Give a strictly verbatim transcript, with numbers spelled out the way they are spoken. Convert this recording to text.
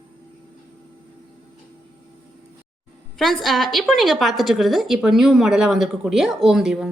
Friends, இப்போ நீங்கள் பார்த்துட்டு இருக்கிறது இப்போ நியூ மாடலாக வந்திருக்கக்கூடிய ஓம் தீபம்.